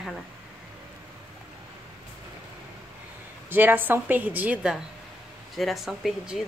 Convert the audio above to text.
Geração Perdida. Geração Perdida.